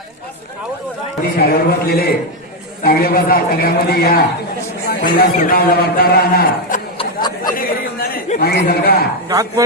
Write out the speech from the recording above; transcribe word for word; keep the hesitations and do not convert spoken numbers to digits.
शाळेवर बसलेले चांगले बसा, सगळ्यामध्ये या. पहिला स्वतः जबाबदार राहणार. मागे सरका.